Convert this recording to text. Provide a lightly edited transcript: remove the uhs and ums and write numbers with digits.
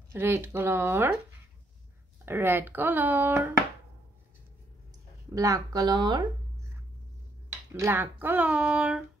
Red color, red color, black color, black color.